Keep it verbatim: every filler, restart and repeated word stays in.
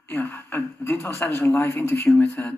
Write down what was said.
Ja, uh, dit was tijdens een live interview met uh,